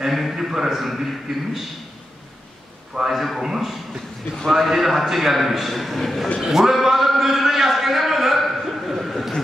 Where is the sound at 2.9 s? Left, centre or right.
Centre.